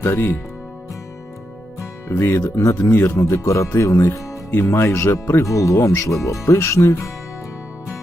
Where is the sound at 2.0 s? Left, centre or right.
Left.